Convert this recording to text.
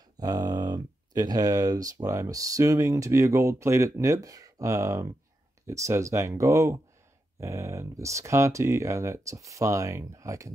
It has what I'm assuming to be a gold-plated nib. It says Van Gogh and Visconti, and it's a fine. I can